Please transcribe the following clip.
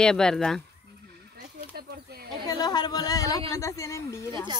Es verdad. Resulta porque es que los árboles de las plantas tienen vida.